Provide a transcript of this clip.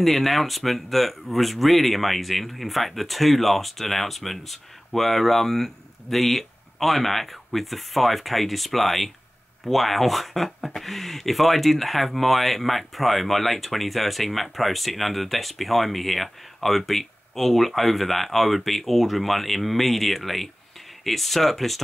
The announcement that was really amazing, in fact the two last announcements, were the iMac with the 5K display. Wow. If I didn't have my Mac Pro, my late 2013 Mac Pro sitting under the desk behind me here, I would be all over that. I would be ordering one immediately. It's surplused.